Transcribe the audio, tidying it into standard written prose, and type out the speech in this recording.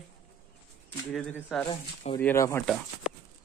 धीरे धीरे सारा है। और ये रहा भाटा।